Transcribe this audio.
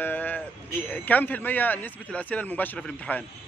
كم في المية نسبة الأسئلة المباشرة في الامتحان؟